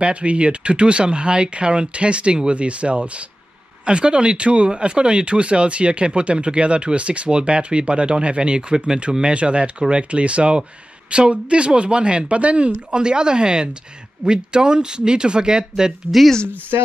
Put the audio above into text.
Battery here to do some high current testing with these cells. I've got only two cells here, can put them together to a 6-volt battery, but I don't have any equipment to measure that correctly. So this was one hand. But then on the other hand, we don't need to forget that these